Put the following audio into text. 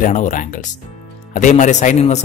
ஒரு ஆங்கிள்ஸ். அதே மாதிரி சைன் இன்வர்ஸ்.